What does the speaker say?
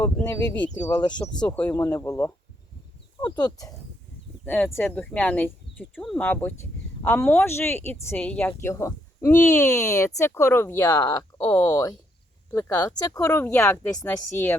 Не вивітрювали, щоб сухо йому не було. Ну, тут це духмяний тютюн, мабуть. А може і цей, як його? Ні, це коров'як. Ой, плекав. Це коров'як десь насіяв.